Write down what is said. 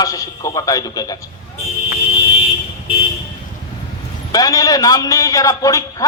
মাসে শিক্ষকতায় ঢুকে গেছে। প্যানেলে নাম নেই যারা পরীক্ষা।